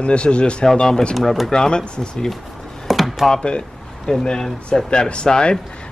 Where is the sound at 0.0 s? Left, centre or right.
Left.